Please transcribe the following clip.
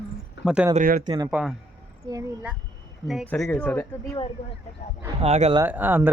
ಮತ್ತೇನಾದರೂ ಹೇಳ್ತೀನಪ್ಪ? ಏನಿಲ್ಲ. ಸರಿ ಗೈಸ್, ಅದೇ. ತುದಿವರೆಗೂ ಹತ್ತಕ್ಕಾಗಲ್ಲ. ಆಗಲ್ಲ ಅಂದರೆ.